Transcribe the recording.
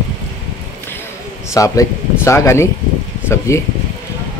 आपले साग आणि सब्जी.